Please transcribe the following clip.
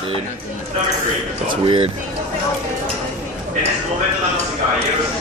Dude. That's weird.